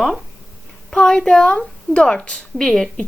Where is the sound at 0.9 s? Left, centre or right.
Centre.